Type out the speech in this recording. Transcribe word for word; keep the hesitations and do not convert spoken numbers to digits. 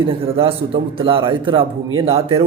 ನಗರದ ಸುತ್ತಮುತ್ತಲ ರೈತರ ಭೂಮಿಯನ್ನ ತೆರವು.